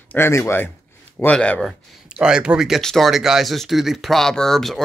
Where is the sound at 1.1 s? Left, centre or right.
Left.